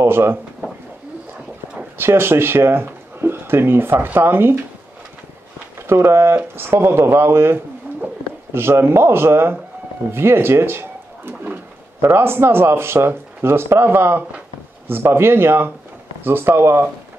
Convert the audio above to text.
Boże. Cieszy się tymi faktami, które spowodowały, że może wiedzieć raz na zawsze, że sprawa zbawienia została